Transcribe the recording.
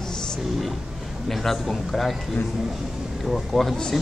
Ser lembrado como craque, eu acordo sempre.